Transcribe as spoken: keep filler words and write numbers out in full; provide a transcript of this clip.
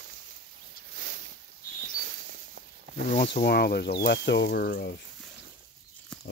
Every once in a while there's a leftover of,